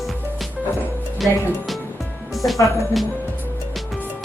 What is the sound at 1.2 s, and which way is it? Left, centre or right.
Speech, centre.